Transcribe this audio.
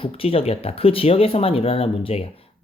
국지적이었다. 그 지역에서만 일어나는 문제야.